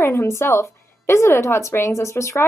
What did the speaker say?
Himself visited hot springs as prescribed.